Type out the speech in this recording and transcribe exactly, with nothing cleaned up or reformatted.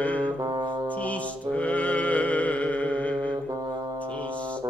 To stay, to stay.